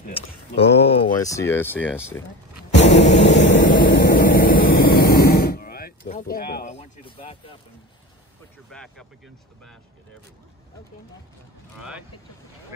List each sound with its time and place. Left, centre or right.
0.0 s speech: centre
2.7 s a sound: centre
3.6 s vehicle: left
8.6 s speech: centre